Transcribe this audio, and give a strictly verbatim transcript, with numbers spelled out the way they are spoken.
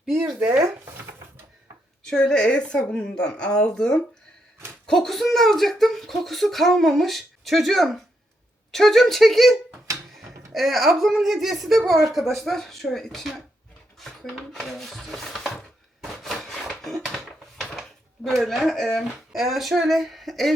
Bir de şöyle el sabunundan aldım. Kokusunu da alacaktım. Kokusu kalmamış. Çocuğum. Çocuğum çekil. Ee, ablamın hediyesi de bu arkadaşlar. Şöyle içine koyayım yavaşça. Böyle e, e, şöyle el